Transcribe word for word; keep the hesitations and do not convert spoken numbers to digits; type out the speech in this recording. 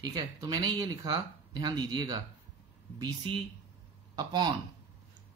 ठीक है। तो मैंने ये लिखा, ध्यान दीजिएगा, B C upon.